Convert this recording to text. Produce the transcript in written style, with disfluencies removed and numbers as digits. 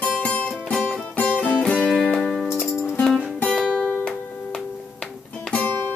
(no speech)